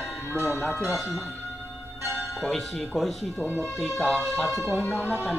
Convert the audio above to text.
もう泣きはしまい。恋しい恋しいと思っていた初恋のあなたに。